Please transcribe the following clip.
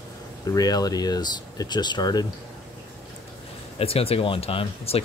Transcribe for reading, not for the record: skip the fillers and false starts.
The reality is, it just started. It's going to take a long time. It's like